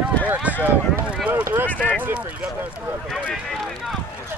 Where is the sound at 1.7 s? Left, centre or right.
Centre.